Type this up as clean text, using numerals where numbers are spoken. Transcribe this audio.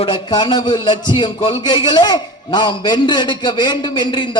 கனவு, லட்சியம், கொள்கைகளை நாம் வென்றெடுக்க வேண்டும் என்று இந்த